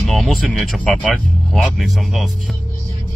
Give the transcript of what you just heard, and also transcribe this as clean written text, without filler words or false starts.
No musím niečo papať, hladný som dosť.